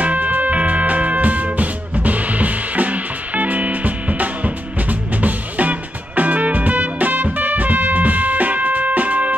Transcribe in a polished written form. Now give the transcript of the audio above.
(no speech)